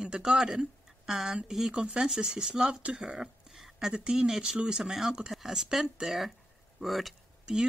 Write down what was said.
In the garden, and he confesses his love to her, and the teenage Louisa May Alcott has spent their word.